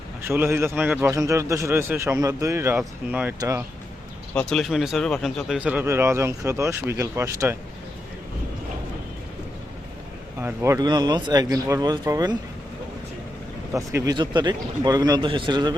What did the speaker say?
16 হিজলা থানাঘাট ভাসানচরের উদ্দেশ্যে রয়েছে সম্রাট 2, রাত 9টা 45 মিনিট ছাড়বে। ভাসানচর থেকে ছেড়ে রাজ অংশ 10 বিকেল 5টায়। আর বরগুনা লঞ্চ একদিন পর পর পাবেন। আজকে 20 তারিখ বরগুনার উদ্দেশ্যে ছেড়ে যাবে।